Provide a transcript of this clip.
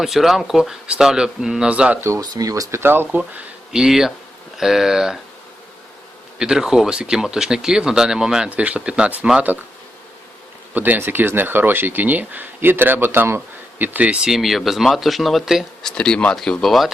Цю рамку ставлю назад у сім'ю воспиталку і підраховую, скільки маточників. На даний момент вийшло 15 маток. Подивимося, які з них хороші, які ні. І треба там іти сім'ї безматочнувати, старі матки вбивати.